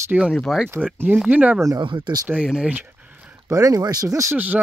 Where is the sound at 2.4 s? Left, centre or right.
Centre.